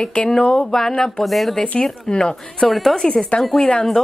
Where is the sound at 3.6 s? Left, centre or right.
Left.